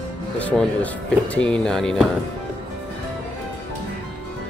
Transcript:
This one is $15.99.